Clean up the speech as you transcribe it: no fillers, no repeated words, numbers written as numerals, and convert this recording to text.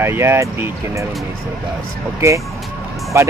Saya di channel Mr. Bas. Oke, pada